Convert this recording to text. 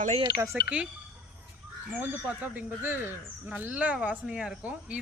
தலையை கசக்கி மோந்து பார்த்தோம் அப்படிங்கும்போது நல்ல வாசனையாக இருக்கும்.